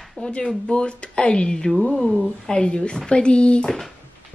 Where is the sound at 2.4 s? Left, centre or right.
Left.